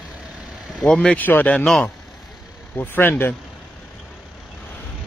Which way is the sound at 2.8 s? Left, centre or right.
Left.